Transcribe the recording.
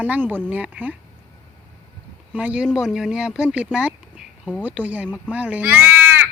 นั่งบนเนี่ยฮะ มายืนบ่นอยู่เนี่ย เพื่อนผิดนัดโหตัวใหญ่มากๆเลยเนี่ย